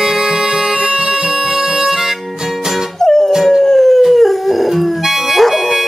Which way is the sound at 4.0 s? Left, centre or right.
Centre.